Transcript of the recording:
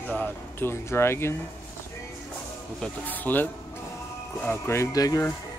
Dueling Dragon. We've got the Flip, Gravedigger.